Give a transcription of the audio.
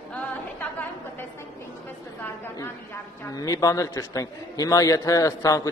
Հետագայում կտեսնենք, թե ինչպես կզարգանան իրավիճակները։ Մի բան էլ ճշտենք։ Հիմա եթե ըստ ցանկության